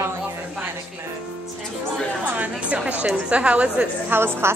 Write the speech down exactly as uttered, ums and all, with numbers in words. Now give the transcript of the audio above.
Good question. So how was it? How was class?